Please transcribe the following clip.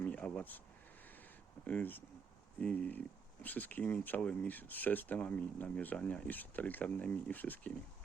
AWACS i wszystkimi całymi systemami namierzania i satelitarnymi i wszystkimi.